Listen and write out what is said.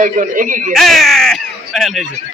একজন এগিয়ে গিয়েছে। ফেল হয়েছে।